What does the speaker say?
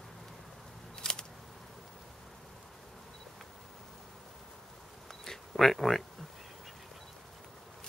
Ouin, ouin.